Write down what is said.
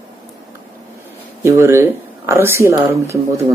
இவர் அரசியல் ஆரம்பிக்கும் போது.